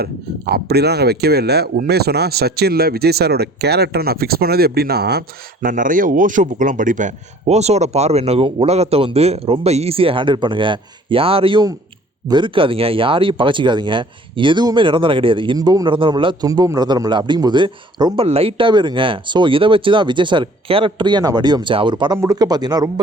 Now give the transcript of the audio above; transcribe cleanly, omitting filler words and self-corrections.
அப்படிலாம் நாங்கள் வைக்கவே இல்லை. உண்மையை சொன்னால் சச்சினில் விஜய் சாரோட கேரக்டரை நான் ஃபிக்ஸ் பண்ணது எப்படின்னா, நான் நிறைய ஓஷோ புக்கெல்லாம் படிப்பேன். ஓஷோட பார்வை என்னகும், உலகத்தை வந்து ரொம்ப ஈஸியாக ஹேண்டில் பண்ணுங்கள், யாரையும் வெறுக்காதீங்க, யாரையும் பகச்சிக்காதீங்க, எதுவுமே நிரந்தரம் கிடையாது, இன்பமும் நிரந்தரம் இல்லை, துன்பமும் நிரந்தரம் இல்லை. அப்படிங்கும்போது ரொம்ப லைட்டாகவே இருங்க. ஸோ இதை வச்சு தான் விஜய் சார் கேரக்டரையே நான் வடிவமைச்சேன். அவர் படம் முழுக்க பார்த்தீங்கன்னா ரொம்ப